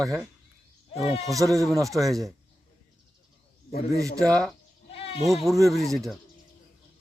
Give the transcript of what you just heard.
রাখে এবং ফসলের জমি নষ্ট হয়ে যায়। এই ব্রিজটা বহু পূর্বের ব্রিজ এটা।